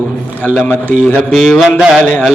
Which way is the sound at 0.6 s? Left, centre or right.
Left.